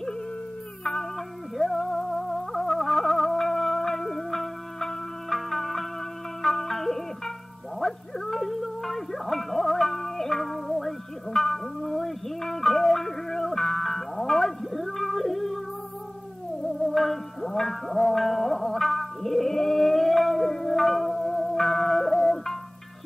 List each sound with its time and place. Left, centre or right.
0.8 s music: centre
16.8 s music: centre